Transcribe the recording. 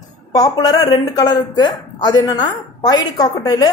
பாப்புலராக ரெண்டு கலர் இருக்குது. அது என்னன்னா பைடு காக்கட்டைலு,